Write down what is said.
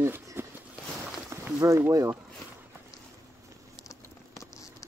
It very well.